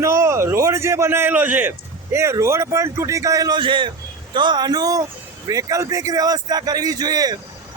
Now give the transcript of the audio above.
Road જે બનાવેલો છે એ રોડ પણ તૂટી ગયેલો છે, તો આનું વૈકલ્પિક વ્યવસ્થા કરવી જોઈએ.